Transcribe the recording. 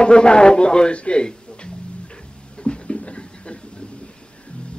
Un buco di schifo.